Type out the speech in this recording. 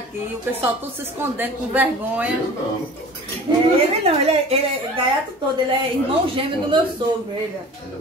Aqui, o pessoal tudo se escondendo com vergonha. Eu não. É, ele não, ele é gaiato todo, ele é irmão gêmeo do meu sogro, ele.